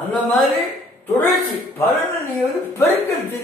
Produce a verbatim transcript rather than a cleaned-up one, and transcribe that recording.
அந்த மாதிரி தொடர்ச்சி பலனை நீங்க வந்து பெருக்கல்.